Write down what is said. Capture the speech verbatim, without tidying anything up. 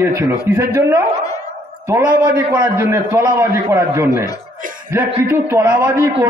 দিয়েছিল। কিসের জন্য? তোলাবাজি করার জন্য, তোলাবাজি করার জন্যে, যে কিছু তোলাবাজি।